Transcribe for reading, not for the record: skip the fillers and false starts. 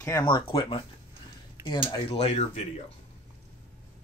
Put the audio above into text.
Camera equipment in a later video.